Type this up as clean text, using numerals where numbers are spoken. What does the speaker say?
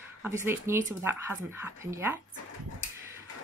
Obviously it's new, so that hasn't happened yet.